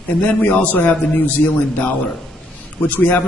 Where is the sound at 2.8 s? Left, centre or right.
Left.